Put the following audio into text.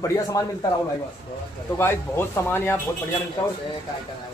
बढ़िया सामान मिलता है राहुल भाई पास। तो गाइस बहुत सामान यहाँ बहुत बढ़िया मिलता है। और